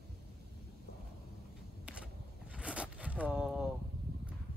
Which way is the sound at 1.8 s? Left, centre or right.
Centre.